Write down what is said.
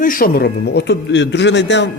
Ну і що ми робимо? Отут дружина йде.